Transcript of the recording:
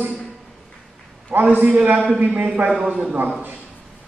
Policy will have to be made by those with knowledge.